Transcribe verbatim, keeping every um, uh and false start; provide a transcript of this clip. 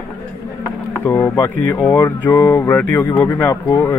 तो बाकी और जो वैरायटी होगी वो भी मैं आपको।